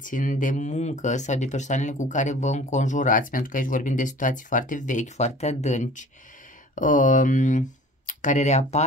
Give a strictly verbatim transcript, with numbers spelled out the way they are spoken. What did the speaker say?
Țin de muncă sau de persoanele cu care vă înconjurați, pentru că aici vorbim de situații foarte vechi, foarte adânci, um, care reapar.